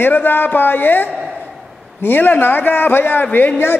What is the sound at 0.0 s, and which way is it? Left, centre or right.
A man's voice, left.